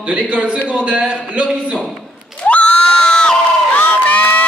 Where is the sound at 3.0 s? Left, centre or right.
Left.